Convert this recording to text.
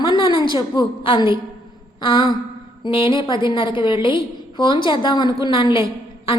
రమ్మన్నానని చెప్పు అంది. నేనే 10:30కి వెళ్ళి ఫోన్ చేద్దాం అనుకున్నానులే.